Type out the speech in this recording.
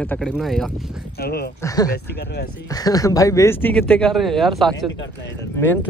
तकड़े बनाए आ। बेइज्जती कर रहे हो ऐसे ही। भाई बेइज्जती कितने कर रहे हैं यार, सच। मेहनत।